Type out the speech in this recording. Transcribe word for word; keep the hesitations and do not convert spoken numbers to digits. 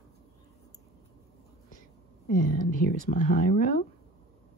And here's my high row.